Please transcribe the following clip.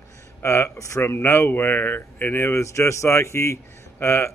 from nowhere, and it was just like he